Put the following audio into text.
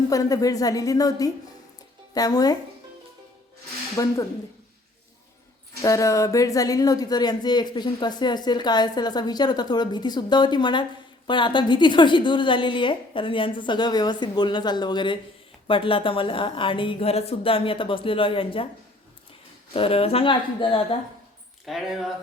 अजूनपर्यंत भेट झालेली नव्हती, त्यामुळे बंद करून दे. तर भेट झालेली नव्हती, तर यांचे एक्सप्रेशन कसे असेल, काय असेल असा विचार होता. थोडं भीतीसुद्धा होती मनात, पण आता भीती थोडीशी दूर झालेली आहे, कारण यांचं सगळं व्यवस्थित बोलणं चाललं वगैरे वाटलं आता मला. आणि घरातसुद्धा आम्ही आता बसलेलो आहे यांच्या. तर सांगा आशिष दादा आता. काय नाही बा.